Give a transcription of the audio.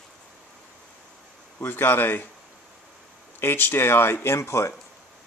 We've got a HDI input.